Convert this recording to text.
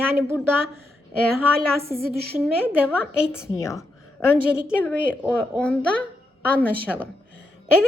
Yani burada hala sizi düşünmeye devam etmiyor. Öncelikle onda anlaşalım. Evet.